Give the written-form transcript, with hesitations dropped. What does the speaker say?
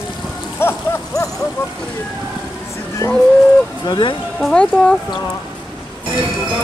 Tu vas bien? Ça va et toi? Ça va.